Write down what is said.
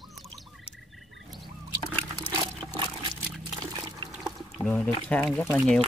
Rồi được khá rất là nhiều.